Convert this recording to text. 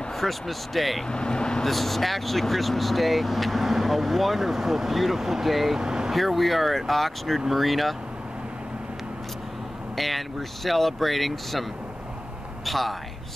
Christmas Day. This is actually Christmas Day, a wonderful, beautiful day. Here we are at Oxnard Marina, and we're celebrating some pie.